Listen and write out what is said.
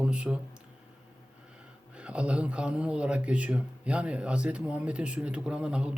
Konusu Allah'ın Kanunu olarak geçiyor. Yani Hz. Muhammed'in sünneti Kur'an'da nakıl.